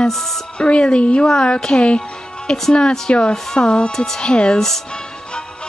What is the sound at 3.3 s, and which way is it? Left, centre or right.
Speech, centre.